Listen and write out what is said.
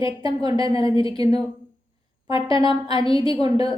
രക്തം കൊണ്ട് നിറഞ്ഞിരിക്കുന്നു. പട്ടണം അനീതി കൊണ്ട്